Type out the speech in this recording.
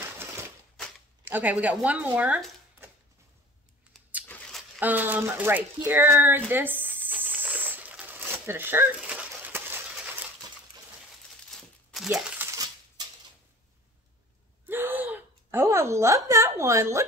Okay, we got one more. Right here. This, is it a shirt? Yes. Oh, I love that one. Look